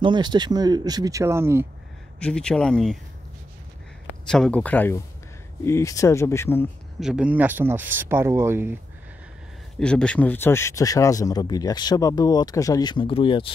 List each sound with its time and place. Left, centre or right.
0.0 s speech: centre
2.1 s speech: centre
4.3 s speech: centre
7.0 s speech: centre
9.8 s speech: centre; by 13.5 s left